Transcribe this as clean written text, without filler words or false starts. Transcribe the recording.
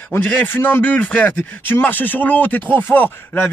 On dirait un funambule, frère. Tu marches sur l'eau, t'es trop fort. La